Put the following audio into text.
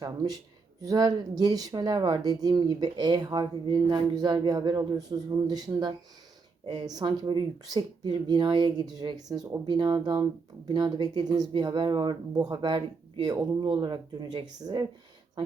Yaşanmış. Güzel gelişmeler var dediğim gibi E harfi birinden güzel bir haber alıyorsunuz. Bunun dışında sanki böyle yüksek bir binaya gideceksiniz. O binada beklediğiniz bir haber var. Bu haber olumlu olarak dönecek size. Sanki